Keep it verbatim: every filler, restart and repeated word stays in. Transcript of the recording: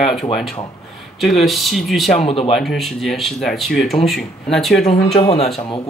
要去完成。这个戏剧项目的完成时间是在七月中旬。那七月中旬之后呢，小蘑菇。